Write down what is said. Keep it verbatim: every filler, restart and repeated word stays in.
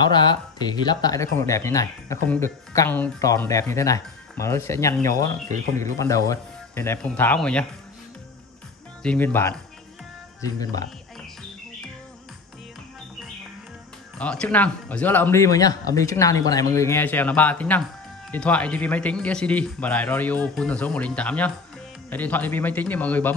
Ra thì khi lắp lại nó không được đẹp như thế này, nó không được căng tròn đẹp như thế này, mà nó sẽ nhăn nhó kiểu không được lúc ban đầu ấy. Nên em không tháo mọi người nhé. Zin nguyên bản, zin nguyên bản. Đó, chức năng ở giữa là âm ly mọi nhá. Âm ly chức năng thì bọn này mọi người nghe xem là ba tính năng: điện thoại, tivi, máy tính, đĩa xê đê và đài radio full tần số một không tám nhá. Đấy, điện thoại, tivi, máy tính thì mọi người bấm.